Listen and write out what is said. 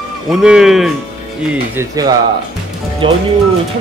오늘 이제 제가 연휴.